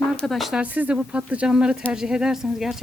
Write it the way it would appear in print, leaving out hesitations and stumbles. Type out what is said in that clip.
Arkadaşlar, siz de bu patlıcanları tercih ederseniz gerçekten.